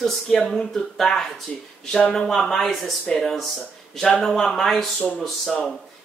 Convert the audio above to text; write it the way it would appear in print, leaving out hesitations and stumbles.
Que é muito tarde, já não há mais esperança, já não há mais solução.